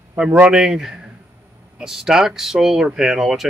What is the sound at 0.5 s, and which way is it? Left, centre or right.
Speech, centre.